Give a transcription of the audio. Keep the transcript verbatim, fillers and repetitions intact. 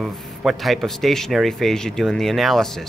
what type of stationary phase you're doing the analysis.